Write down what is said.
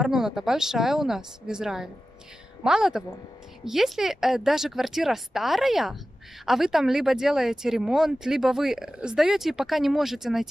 Арнона-то большая у нас в Израиле. Мало того, если даже квартира старая, а вы там либо делаете ремонт, либо вы сдаете и пока не можете найти